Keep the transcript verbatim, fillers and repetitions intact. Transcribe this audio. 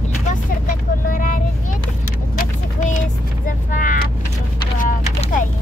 Il poster da colorare dietro e qua c'è questo già fatto qua, che carino.